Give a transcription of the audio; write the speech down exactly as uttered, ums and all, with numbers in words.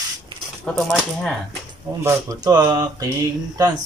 Có tôi mai chứ hả? Ông bà của tôi cái tan.